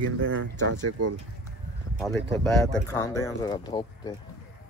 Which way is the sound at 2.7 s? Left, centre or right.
Centre.